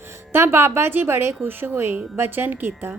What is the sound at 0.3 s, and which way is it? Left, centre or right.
A woman's voice, right.